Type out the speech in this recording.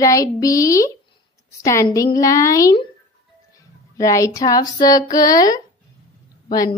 Write B, standing line, right half circle, one.